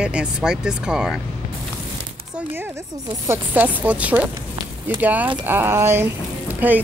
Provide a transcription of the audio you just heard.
And swipe this card. So yeah, this was a successful trip, you guys. I paid